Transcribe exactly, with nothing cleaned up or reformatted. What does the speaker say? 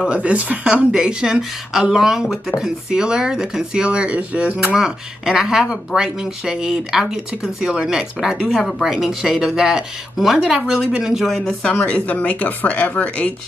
Of this foundation along with the concealer. The concealer is just mwah. And I have a brightening shade. I'll get to concealer next, but I do have a brightening shade of that. One that I've really been enjoying this summer is the Makeup Forever H.